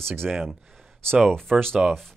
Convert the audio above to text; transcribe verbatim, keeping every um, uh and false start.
Exam. So first off,